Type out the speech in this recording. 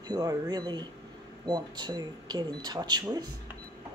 who I really want to get in touch with.